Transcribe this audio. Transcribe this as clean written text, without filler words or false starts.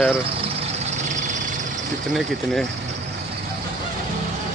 यार, कितने कितने।